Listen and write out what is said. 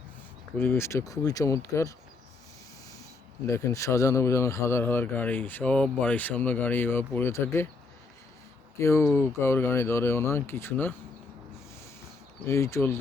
পরিবেশটা খুবই চমৎকার। দেখেন সাজানো গোজানো হাজার হাজার গাড়ি, সব বাড়ির সামনে গাড়ি এভাবে পড়ে থাকে, কেউ কারোর গাড়ি ধরেও না, কিছু না। এই চলতে।